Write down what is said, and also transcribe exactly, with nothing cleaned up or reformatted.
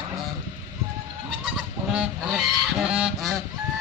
(no speech)